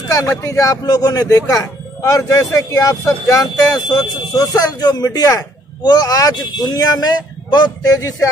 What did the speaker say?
का नतीजा आप लोगों ने देखा है। और जैसे कि आप सब जानते हैं, सोशल जो मीडिया है वो आज दुनिया में बहुत तेजी से।